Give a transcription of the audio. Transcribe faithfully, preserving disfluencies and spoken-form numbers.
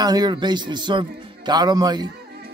Here to basically serve God Almighty.